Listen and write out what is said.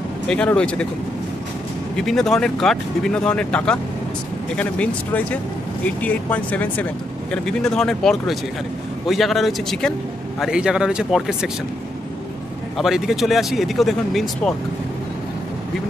এখানেও রয়েছে দেখুন বিভিন্ন ধরনের কাঠ, বিভিন্ন ধরনের টাকা। এখানে মিন্সড রয়েছে 88.77। এখানে বিভিন্ন ধরনের পর্ক রয়েছে। এখানে ওই জায়গাটা রয়েছে চিকেন, আর এই জায়গাটা রয়েছে পর্কের সেকশন। আবার এদিকে চলে আসি, এদিকেও দেখুন মিন্স পর্ক, বিভিন্ন।